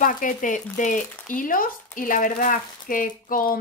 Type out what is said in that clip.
Paquete de hilos y la verdad que con